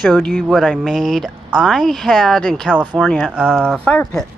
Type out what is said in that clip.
Showed you what I made. I had in California a fire pit.